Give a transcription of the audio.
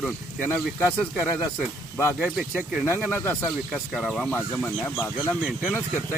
त्यांना विकासच करायचा असेल, बागेपेक्षा क्रीडांगणाचा असा विकास करावा, माझं म्हणणं आहे. बागेला मेंटेनन्स करता.